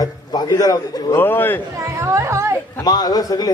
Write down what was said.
भागीदार आहोत त्याची. होय. होय होय. मा सगळे.